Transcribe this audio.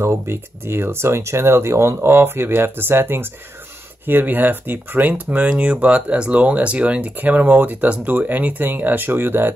No big deal. So in general, the on off, here we have the settings. Here we have the print menu, but as long as you are in the camera mode, it doesn't do anything. I'll show you that.